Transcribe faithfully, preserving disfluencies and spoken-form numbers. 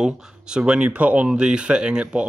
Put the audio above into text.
So when you put on the fitting, it bottom.